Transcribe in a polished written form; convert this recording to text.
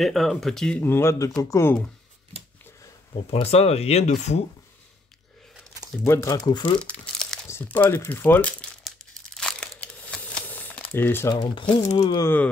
Et un petit noix de coco. Bon, pour l'instant, rien de fou. Les boîtes Dracaufeu, c'est pas les plus folles. Et ça en prouve.